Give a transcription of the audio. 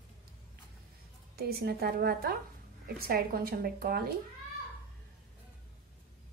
తీసిన తర్వాత ఇటు సైడ్ కొంచెం పెట్టుకోవాలి.